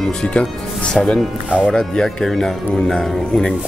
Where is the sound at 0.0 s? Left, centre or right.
Left.